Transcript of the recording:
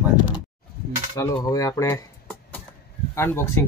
ચાલો, હવે આપણે અનબોક્સિંગ.